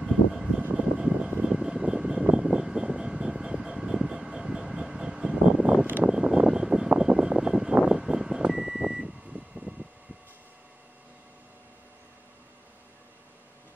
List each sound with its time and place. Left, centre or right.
0.0 s vehicle: centre
0.7 s vehicle: right
1.4 s a sound: centre
6.0 s vehicle: centre
7.8 s a sound: centre
8.5 s vehicle: centre
9.0 s vehicle: right